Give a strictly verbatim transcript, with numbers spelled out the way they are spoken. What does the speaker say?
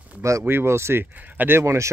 But we will see. I did want to show